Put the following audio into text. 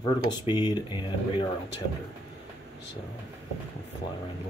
Vertical speed and radar altimeter. So we'll fly around.